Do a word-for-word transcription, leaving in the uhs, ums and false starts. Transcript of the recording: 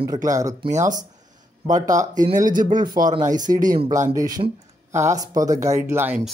Ventricular arrhythmias but are ineligible for an I C D implantation as per the guidelines.